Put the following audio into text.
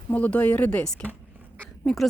Молодої редиски.